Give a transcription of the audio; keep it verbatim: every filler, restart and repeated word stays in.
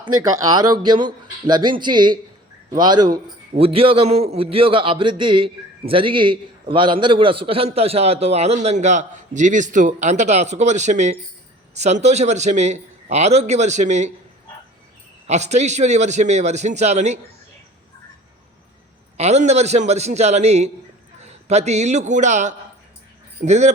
ఆత్మిక ఆరోగ్యము లభించి వారు ఉద్యోగము, ఉద్యోగ అభివృద్ధి జరిగి వారందరూ కూడా సుఖ సంతోషాలతో ఆనందంగా జీవిస్తూ అంతటా సుఖవర్షమే, సంతోషవర్షమే, ఆరోగ్య వర్షమే, అష్టైశ్వర్య వర్షమే వర్షించాలని, ఆనంద వర్షం వర్షించాలని ప్రతి ఇల్లు కూడా దినదిన.